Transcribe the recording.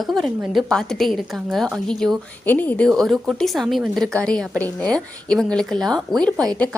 ரகுவரன் வந்து பார்த்துட்டே இருக்காங்க. ஐயோ என்ன இது, ஒரு குட்டி சாமி வந்திருக்காரே அப்படின்னு இவங்களுக்கெல்லாம் உயிர் பயத்தை.